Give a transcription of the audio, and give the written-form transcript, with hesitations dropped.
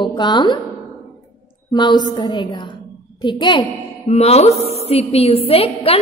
वो काम माउस करेगा। ठीक है, माउस सीपीयू से।